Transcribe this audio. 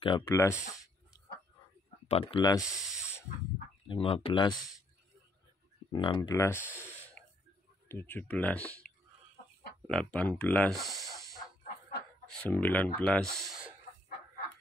13, 14, 15, 16, 17, 18, 19.